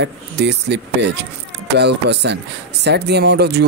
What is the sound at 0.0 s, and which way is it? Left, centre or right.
Speech, right.